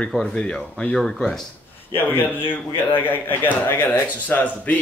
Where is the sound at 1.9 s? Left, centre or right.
Left.